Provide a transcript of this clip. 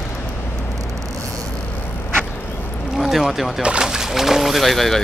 待て待て待て待て。おお、でかいでかいでかい。